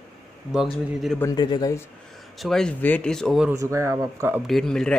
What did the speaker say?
Bugs भी धीरे धीरे बन रहे थे guys. So guys wait is over हो चुका है, अब आपका अपडेट मिल रहा है।